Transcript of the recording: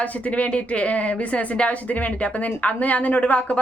ആവശ്യത്തിന് വേണ്ടിയിട്ട്, ബിസിനസിന്റെ ആവശ്യത്തിന് വേണ്ടിയിട്ട്. അപ്പം അന്ന് ഞാൻ നിന്നോട് വാക്ക്